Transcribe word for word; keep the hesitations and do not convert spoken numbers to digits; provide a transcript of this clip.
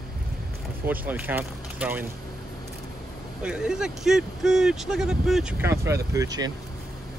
Unfortunately, we can't throw in. Look, here's a cute pooch. Look at the pooch. We can't throw the pooch in.